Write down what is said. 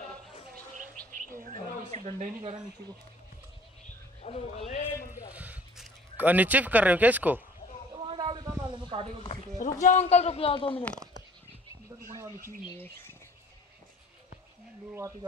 डंडे नहीं कर रहा नीचे को। नीचे कर रहे हो क्या इसको? तो वहाँ डाल देता हूँ नाले में, काटेगा किसी को। रुक जाओ अंकल, रुक जाओ 2 मिनट। रुकने वाली चीज नहीं है, लोग आते।